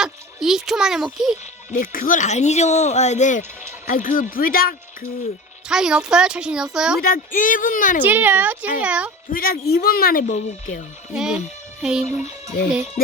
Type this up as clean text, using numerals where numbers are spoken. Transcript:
20초 만에 먹기? 네, 그건 아니죠. 아, 네. 아, 그 불닭 자신 없어요? 자신 없어요? 불닭 1분 만에 찔려요? 찔려요? 불닭 2분 만에 먹어볼게요. 네. 2분. 네, 2분. 네. 네.